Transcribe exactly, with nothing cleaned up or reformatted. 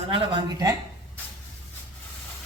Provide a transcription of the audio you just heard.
அதனால் வாங்கிட்டேன்.